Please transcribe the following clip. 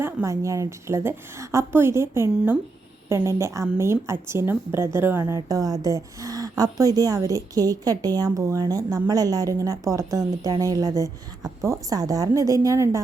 മഞ്ഞയാണ് ഇട്ടിട്ടുള്ളത്. അപ്പോൾ ഇതേ പെണ്ണും പെണ്ണിന്റെ അമ്മയും അച്ഛനും ബ്രദറുമാണ് കേട്ടോ അത്. അപ്പോൾ ഇതേ അവർ കേക്ക് കട്ട് ചെയ്യാൻ പോവുകയാണ്. നമ്മളെല്ലാവരും ഇങ്ങനെ പുറത്ത് നിന്നിട്ടാണ് ഉള്ളത്. അപ്പോൾ സാധാരണ ഇത് തന്നെയാണ്.